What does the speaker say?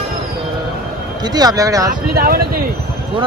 तर किती आहे आपल्याकडे आज? आपली दावण होती. कोण?